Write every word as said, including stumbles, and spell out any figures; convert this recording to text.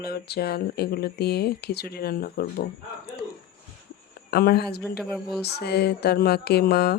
চাল এগুলো দিয়ে খিচুড়ি রান্না করব। আমার হাজব্যান্ড আবার বলছে তার মাকে, মা।